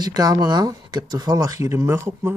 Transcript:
Deze camera. Ik heb toevallig hier de mug op me.